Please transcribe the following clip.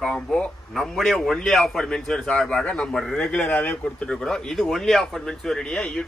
Combo நம்முடைய only offer menswear சார்பாக நம்ம ரெகுலராகவே கொடுத்துட்டு இருக்கிறோம். இது ஒன்லி ஆஃபர் மென்ஸ்வேருடைய.